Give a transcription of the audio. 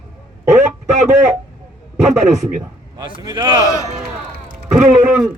없다고 판단했습니다. 맞습니다. 그들로는.